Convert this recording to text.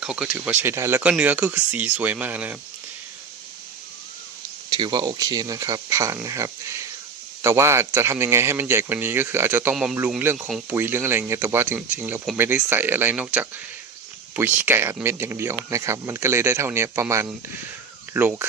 เขาก็ถือว่าใช้ได้ แล้วก็เนื้อก็คือสีสวยมากนะครับ ถือว่าโอเคนะครับ ผ่านนะครับ แต่ว่าจะทำยังไงให้มันใหญ่กว่านี้ก็คืออาจจะต้องบำรุงเรื่องของปุ๋ยเรื่องอะไรเงี้ยแต่ว่าจริงๆแล้วผมไม่ได้ใส่อะไรนอกจาก ปุ๋ยขี้ไก่อัดเม็ดอย่างเดียวนะครับ มันก็เลยได้เท่านี้ประมาณ โล